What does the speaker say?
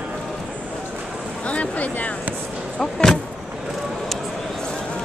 I'm gonna put it down. Okay.